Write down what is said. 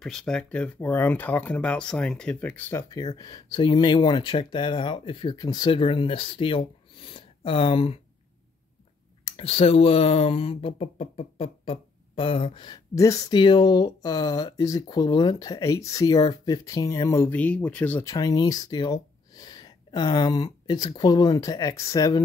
Perspective, where I'm talking about scientific stuff here. So you may want to check that out if you're considering this steel. This steel is equivalent to 8Cr15MoV, which is a Chinese steel. It's equivalent to X7.